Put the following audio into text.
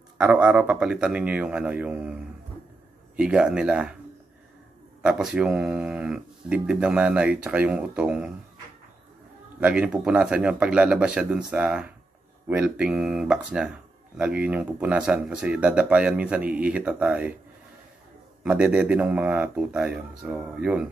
Araw-araw papalitan ninyo yung ano, yung higaan nila. Tapos yung dibdib ng nanay tsaka yung utong, lagi niyo pupunasan yun paglalabas siya dun sa whelping box niya. Lagi niyo pupunasan kasi dadapayan minsan, iihit at tae. Madedede ng mga tuta yun. So, yun.